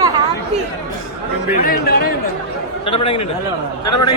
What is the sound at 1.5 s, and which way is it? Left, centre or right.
A man's voice, left.